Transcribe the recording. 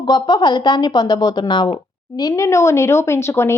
గొప్ప ఫలితాన్ని పొందబోతున్నావు. నిన్ను నువ్వు నిరూపించుకొని.